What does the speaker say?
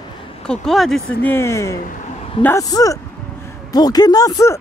ここはですね、ナス、ボケナス。